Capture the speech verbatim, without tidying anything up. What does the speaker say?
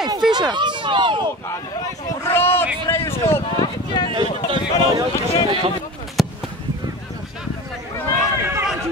Viezerd. Rood, vrije schop.